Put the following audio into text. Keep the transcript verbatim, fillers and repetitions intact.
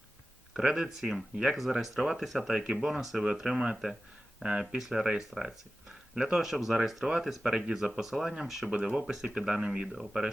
Кредит сім. Як зареєструватися та які бонуси ви отримаєте е, після реєстрації. Для того, щоб зареєструватись, перейдіть за посиланням, що буде в описі під даним відео.